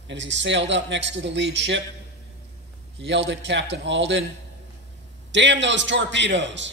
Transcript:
And as he sailed up next to the lead ship, he yelled at Captain Alden, "Damn those torpedoes!"